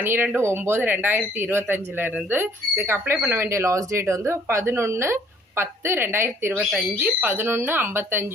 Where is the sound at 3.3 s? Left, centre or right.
Right.